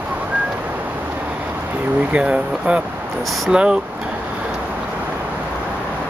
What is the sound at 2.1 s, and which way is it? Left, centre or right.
Speech, right.